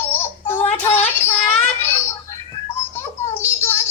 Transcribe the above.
ตัวทดครับ มีตัว